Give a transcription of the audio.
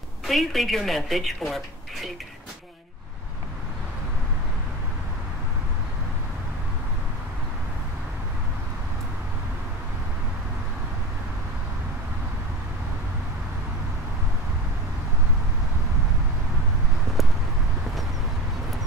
Please leave your message for 6 1.